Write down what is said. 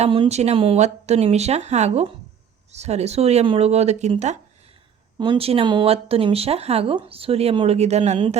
ಮುಂಚಿನ 30 ನಿಮಿಷ ಹಾಗೂ, ಸಾರಿ, ಸೂರ್ಯ ಮುಳುಗೋದಕ್ಕಿಂತ ಮುಂಚಿನ 30 ನಿಮಿಷ ಹಾಗೂ ಸೂರ್ಯ ಮುಳುಗಿದ ನಂತರ.